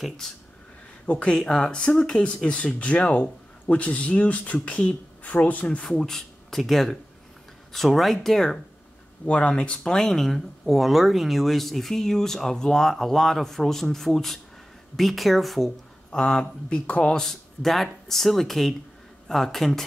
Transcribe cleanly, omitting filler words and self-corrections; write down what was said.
Okay, silicates is a gel which is used to keep frozen foods together. So right there, what I'm explaining or alerting you is if you use a lot of frozen foods, be careful because that silicate can